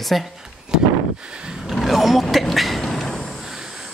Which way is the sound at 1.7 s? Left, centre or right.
Centre.